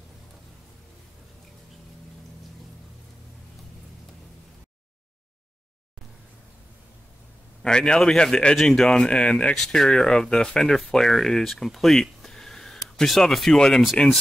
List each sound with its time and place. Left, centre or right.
7.6 s a man's voice: centre